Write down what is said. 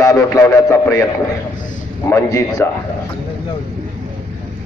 लोट लावण्याचा प्रयत्न मंजीतचा.